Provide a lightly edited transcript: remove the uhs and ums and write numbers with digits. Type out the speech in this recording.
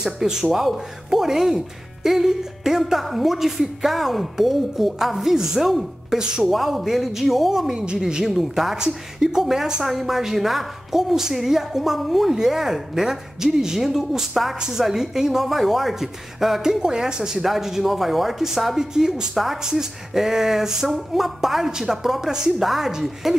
Pessoal, porém, ele tenta modificar um pouco a visão pessoal dele de homem dirigindo um táxi e começa a imaginar como seria uma mulher, né, dirigindo os táxis ali em Nova York. Quem conhece a cidade de Nova York sabe que os táxis são uma parte da própria cidade. Ele